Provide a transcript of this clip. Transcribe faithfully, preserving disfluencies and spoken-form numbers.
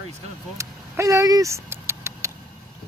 He's coming for. Hey, doggies.